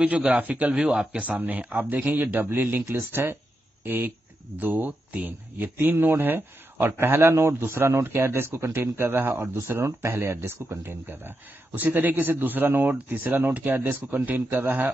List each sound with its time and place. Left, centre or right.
0.4 s speech: right
0.7 s speech: centre
1.2 s a man's voice: right